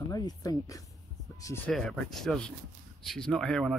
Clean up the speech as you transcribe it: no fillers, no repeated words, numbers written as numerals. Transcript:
I know you think that she's here, but she doesn't. She's not here when I